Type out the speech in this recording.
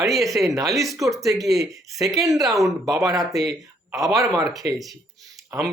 বাড়ি এসে নালিশ করতে গিয়ে সেকেন্ড রাউন্ড বাবার হাতে আবার মার খেয়েছি। আমরা।